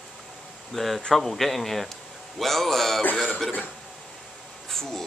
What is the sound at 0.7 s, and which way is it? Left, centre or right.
Speech, centre.